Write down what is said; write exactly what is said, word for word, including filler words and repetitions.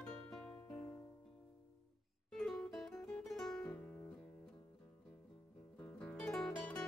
(no speech)